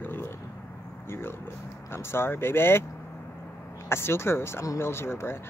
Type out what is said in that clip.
Really wouldn't. You really wouldn't. I'm sorry, baby. I still curse. I'm a military brat.